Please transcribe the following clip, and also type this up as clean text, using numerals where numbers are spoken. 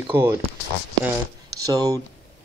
Record. So.